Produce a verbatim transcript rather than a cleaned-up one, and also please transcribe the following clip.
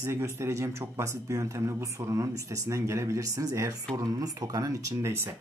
Size göstereceğim çok basit bir yöntemle bu sorunun üstesinden gelebilirsiniz, eğer sorununuz tokanın içindeyse.